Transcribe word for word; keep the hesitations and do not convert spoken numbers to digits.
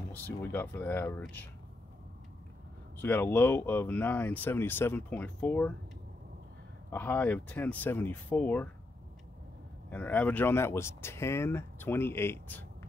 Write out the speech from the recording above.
We'll see what we got for the average. So we got a low of nine seventy-seven point four, a high of ten seventy-four, and our average on that was ten twenty-eight.